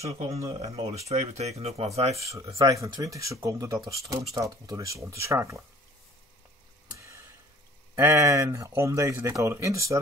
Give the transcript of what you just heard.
Seconden en modus 2 betekent ook maar 25 seconden dat er stroom staat op de wissel om te schakelen. En om deze decoder in te stellen.